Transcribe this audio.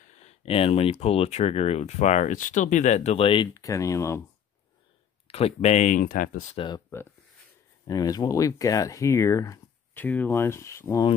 And when you pull the trigger, it would fire. It'd still be that delayed kind of, you know, click bang type of stuff. But anyways, what we've got here, two nice long